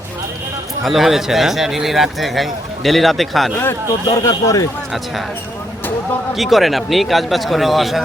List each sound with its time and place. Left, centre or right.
0.9 s speech: centre
4.0 s a man's voice: left
6.3 s speech: centre